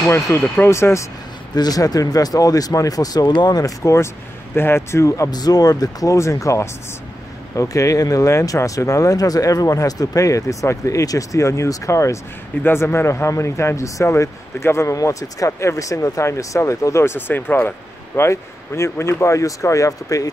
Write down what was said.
Went through the process. They just had to invest all this money for so long, and of course they had to absorb the closing costs, okay, and the land transfer. Now land transfer, everyone has to pay it. It's like the HST on used cars. It doesn't matter how many times you sell it, the government wants its cut every single time you sell it, although it's the same product, right? When you buy a used car, you have to pay.